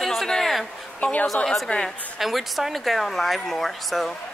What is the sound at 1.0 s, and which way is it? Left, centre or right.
Speech, left.